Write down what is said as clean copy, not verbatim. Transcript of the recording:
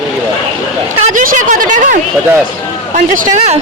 কাজু সে কত টাকা? 50। 50 টাকা।